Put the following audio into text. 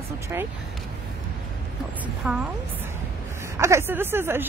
Tree. Lots of palms. Okay, so this is a